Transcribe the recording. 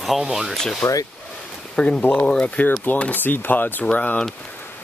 Home ownership, right? Friggin' blower up here, blowing seed pods around.